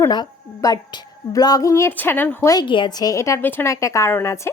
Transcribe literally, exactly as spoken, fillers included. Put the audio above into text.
না, but ব্লগিংয়ের channel হয়ে গিয়েছে, এটার পেছনে একটা কারণ আছে।